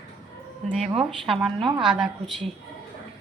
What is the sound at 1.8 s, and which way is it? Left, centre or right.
Speech, centre.